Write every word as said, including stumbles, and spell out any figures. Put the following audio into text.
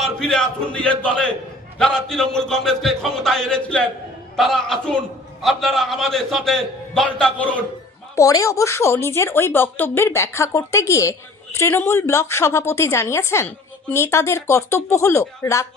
ফিরে আসুন নিজের দলে। যারা তৃণমূল কংগ্রেসকে ক্ষমতায় এনেছিলেন তারা আসুন, আপনারা আমাদের সাথে দলটা করুন। পরে অবশ্য নিজের ওই বক্তব্যের ব্যাখ্যা করতে গিয়ে তৃণমূল ব্লক সভাপতি জানিয়েছেন, নেতাদের কর্তব্য হল রাত।